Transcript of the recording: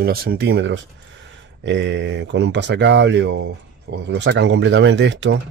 Unos centímetros con un pasacable o lo sacan completamente esto.